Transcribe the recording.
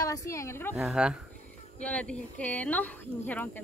Así en el grupo. Ajá. Yo les dije que no y me dijeron que